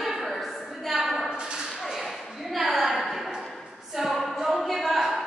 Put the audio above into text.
Universe would that work? You're not allowed to give up. So don't give up.